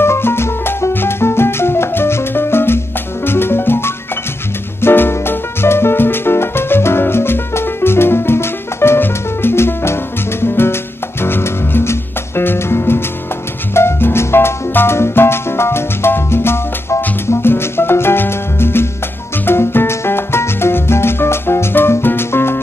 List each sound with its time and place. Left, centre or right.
0.0 s music: left